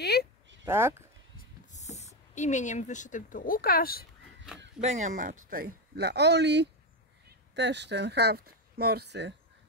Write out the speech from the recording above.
Tak. Z imieniem wyszytym tu Łukasz. Benia ma tutaj dla Oli. Też ten haft morsy.